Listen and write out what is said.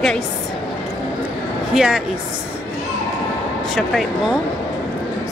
Guys, here is Shoprite Mall.